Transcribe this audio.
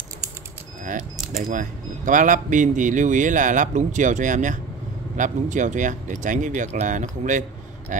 Đấy, đây ngoài. Các bác lắp pin thì lưu ý là lắp đúng chiều cho em nhé. Lắp đúng chiều cho em để tránh cái việc là nó không lên. Đấy.